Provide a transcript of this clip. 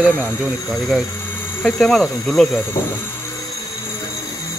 되면 안 좋으니까 이걸 할 때마다 좀 눌러줘야 됩니다.